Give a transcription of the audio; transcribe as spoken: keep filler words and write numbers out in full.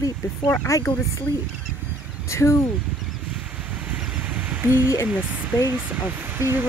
Before I go to sleep, to be in the space of feeling.